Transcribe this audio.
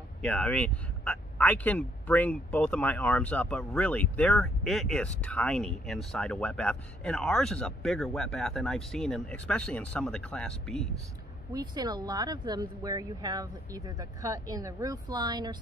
Yeah, I mean, I can bring both of my arms up, but really, it is tiny inside a wet bath. And ours is a bigger wet bath than I've seen, and especially in some of the Class Bs. We've seen a lot of them where you have either the cut in the roof line or